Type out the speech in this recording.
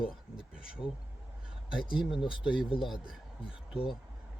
Не пішов, а іменно з тої влади ніхто.